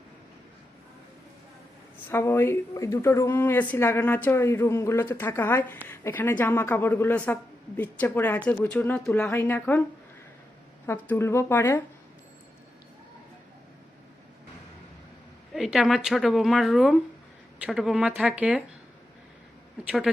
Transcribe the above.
সব ওই ওই দুটো রুম এসি লাগানো আছে, ওই রুমগুলোতে থাকা হয়। এখানে জামা কাপড়গুলো সব বিচ্ছে পড়ে আছে, গুছানো তোলা হয় না এখন, সব তুলবো পরে। এটা আমার ছোটো বৌমার রুম, ছোটো বৌমা থাকে, ছোট।